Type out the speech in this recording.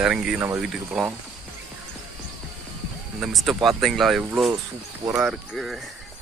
இறங்கி நம்ம வீட்டுக்கு போகலாம். இந்த மிஸ்ட்டை பார்த்தீங்களா, எவ்வளோ சூப்பராக இருக்குது.